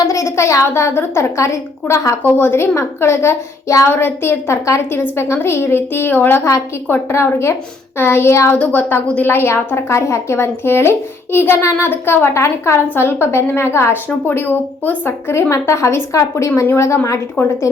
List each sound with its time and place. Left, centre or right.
0.1 s a woman's voice: left